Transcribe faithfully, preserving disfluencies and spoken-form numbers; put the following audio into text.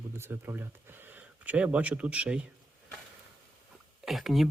Буду це виправляти. Хоча я бачу тут ще й як ніби.